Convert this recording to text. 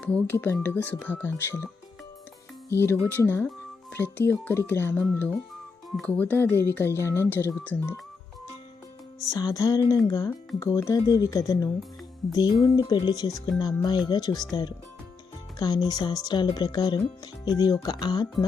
భోగి పండుగ శుభాకాంక్షలు. ఈ రోజున ప్రతి ఒక్కరి గ్రామంలో గోదాదేవి కళ్యాణం జరుగుతుంది. సాధారణంగా గోదాదేవి కథను దేవుణ్ణి పెళ్లి చేసుకున్న అమ్మాయిగా చూస్తారు. కానీ శాస్త్రాల ప్రకారం ఇది ఒక ఆత్మ.